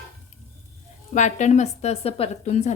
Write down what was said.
वाटण मस्त असं परतून झालं.